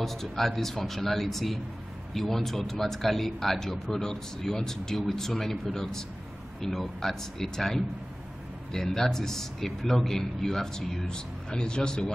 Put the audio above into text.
To add this functionality, you want to automatically add your products, you want to deal with so many products, at a time, then that is a plugin you have to use, and it's just a